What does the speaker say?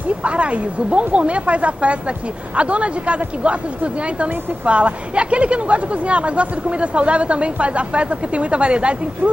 Que paraíso! O Bom Gourmet faz a festa aqui. A dona de casa que gosta de cozinhar, então nem se fala. E aquele que não gosta de cozinhar, mas gosta de comida saudável também faz a festa, porque tem muita variedade, tem frutas.